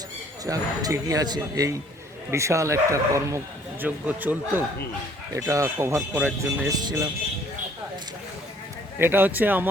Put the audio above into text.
যাক, ঠিকই আছে। এই বিশাল একটা কর্মযজ্ঞ চলতো, এটা কভার করার জন্য এসেছিলাম। এটা হচ্ছে আমার।